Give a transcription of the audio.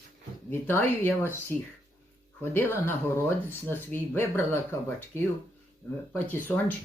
Вітаю я вас всіх. Ходила на городець на свій, вибрала кабачків, патісончиків.